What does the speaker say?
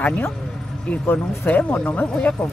Y con un fémur, no me voy a conformar.